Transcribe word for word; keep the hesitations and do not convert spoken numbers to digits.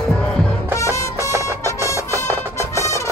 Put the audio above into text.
(no speech)